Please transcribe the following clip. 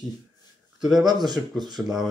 Które bardzo szybko sprzedałem.